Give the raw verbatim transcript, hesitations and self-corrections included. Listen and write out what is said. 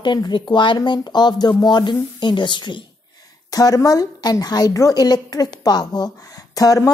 Requirement of the modern industry. Thermal and hydroelectric power. Thermal.